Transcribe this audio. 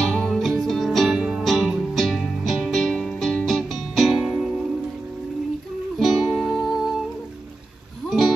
Home is wherever I'm with you. When we come home, home.